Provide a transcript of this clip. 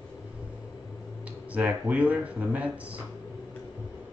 Zack Wheeler for the Mets.